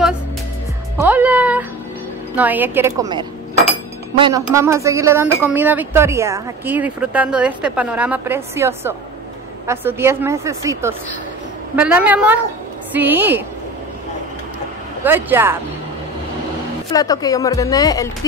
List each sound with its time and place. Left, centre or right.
0.9 s music: centre
2.3 s a woman's voice: centre
15.0 s speech: centre
16.9 s speech: centre